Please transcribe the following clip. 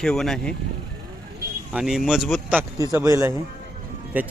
ठेवण आहे आणि मजबूत ताकदीचा बैल आहे. त्याच्या.